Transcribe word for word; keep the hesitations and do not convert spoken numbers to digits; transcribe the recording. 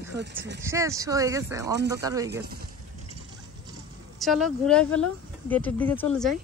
হচ্ছে শেষ হয়ে গেছে, অন্ধকার হয়ে গেছে। চলো ঘুরাই ফেলো, গেটের দিকে চলে যাই।